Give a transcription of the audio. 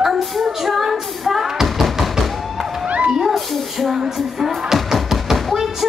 I'm too drunk to fuck. You're too drunk to fuck. We too.